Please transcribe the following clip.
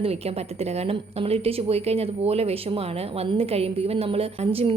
വെക്കാൻ പറ്റത്തില്ല. കാരണം നമ്മൾ ഇട്ടേച്ച് പോയി കഴിഞ്ഞാൽ അതുപോലെ വിഷമമാണ്. വന്ന് കഴിയുമ്പോൾ ഈവൻ നമ്മൾ 5